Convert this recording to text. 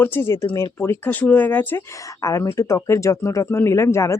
করছি, যেহেতু মেয়ের পরীক্ষা শুরু হয়ে গেছে, আর আমি একটু ত্বকের যত্ন টত্ন নিলাম। জানো।